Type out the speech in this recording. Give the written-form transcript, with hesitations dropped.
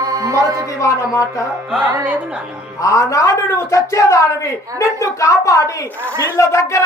మరచితివానమాట. లేదు నాన్న. ఆనాడు నువ్వు చచ్చేదానివి, నిన్ను కాపాడి వీళ్ళ దగ్గర.